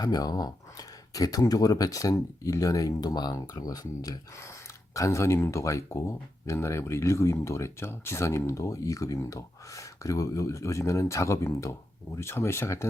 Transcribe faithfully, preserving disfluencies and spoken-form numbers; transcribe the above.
하며 계통적으로 배치된 일련의 임도망, 그런 것은 이제 간선 임도가 있고 옛날에 우리 일 급 임도 그랬죠. 지선 임도, 이 급 임도, 그리고 요, 요즘에는 작업 임도. 우리 처음에 시작할 때는.